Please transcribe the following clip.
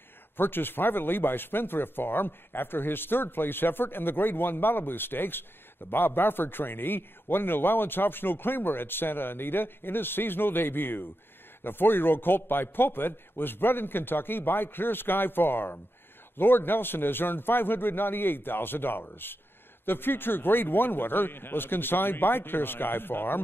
Purchased privately by Spendthrift Farm after his third-place effort in the Grade 1 Malibu Stakes, the Bob Baffert trainee won an allowance optional claimer at Santa Anita in his seasonal debut. The 4-year-old colt by Pulpit was bred in Kentucky by Clear Sky Farm. Lord Nelson has earned $598,000. The future Grade 1 winner was consigned by Clear Sky Farm.